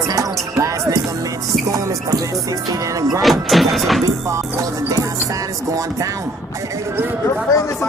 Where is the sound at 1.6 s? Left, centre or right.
Right.